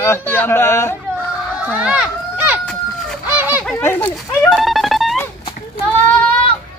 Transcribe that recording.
Iya, Mbah. Ayo, ayo. Tolong.